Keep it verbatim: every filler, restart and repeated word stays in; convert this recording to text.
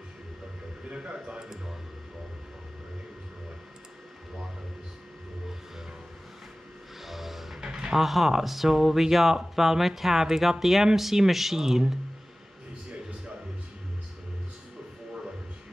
Okay, I mean, I've got diamond armor for all the fun, but I think I'm just gonna like block up this door for now. Uh, Aha, so we got Valmet, we got the M C machine. You see, I just got the achievements thing. This was before like.